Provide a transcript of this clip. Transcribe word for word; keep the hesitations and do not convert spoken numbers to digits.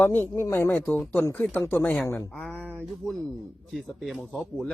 มีมีไม้ไม้ตัวต้นคือตั้งต้นไม้แห้งนั่น อ่าอยุพุ่นฉีดสเปรย์หมองสอปูน